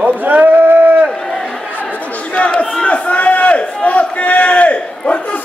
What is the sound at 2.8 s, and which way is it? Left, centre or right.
Crowd, left.